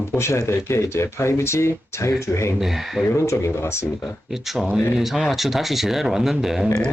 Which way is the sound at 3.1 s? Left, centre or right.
Left.